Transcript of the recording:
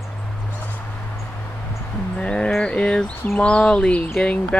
And there is Molly getting back.